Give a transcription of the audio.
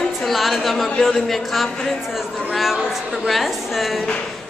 A lot of them are building their confidence as the rounds progress, and